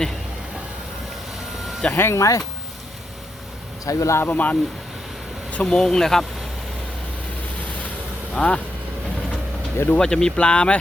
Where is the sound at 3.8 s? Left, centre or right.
Left.